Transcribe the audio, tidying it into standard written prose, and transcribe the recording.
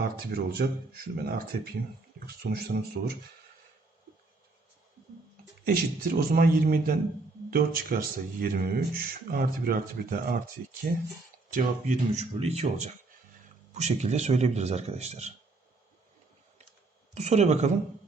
Artı 1 olacak. Şunu ben artı yapayım. Yoksa sonuç tanımsız olur. Eşittir. O zaman 27'den 4 çıkarsa 23. Artı 1 artı 1'den artı 2. Cevap 23 bölü 2 olacak. Bu şekilde söyleyebiliriz arkadaşlar. Bu soruya bakalım.